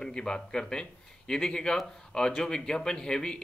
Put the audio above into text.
की बात करते हैं। ये देखिएगा जो विज्ञापन हैवी।